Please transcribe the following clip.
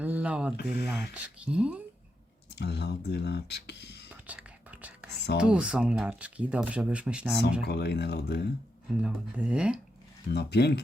Lody, laczki. Lody, laczki. Poczekaj, poczekaj. Są. Tu są laczki. Dobrze, bo już myślałam, że Są kolejne lody. Lody. No pięknie.